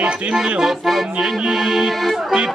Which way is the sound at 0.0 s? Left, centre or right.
Right.